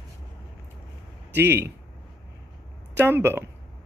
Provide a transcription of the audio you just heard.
D. Dumbo.